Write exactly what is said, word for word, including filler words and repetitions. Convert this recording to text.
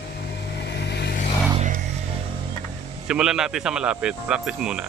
Simulan natin sa malapit. Practice muna.